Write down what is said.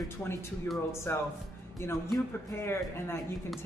Your 22-year-old self, you know, you're prepared and that you can